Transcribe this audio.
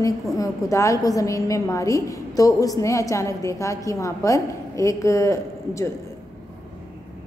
कुदाल को ज़मीन में मारी तो उसने अचानक देखा कि वहाँ पर एक जो।